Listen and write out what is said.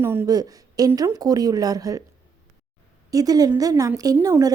நோன்பு என்றும் கூறியுள்ளார்கள். இதிலிருந்து நாம் என்ன உணர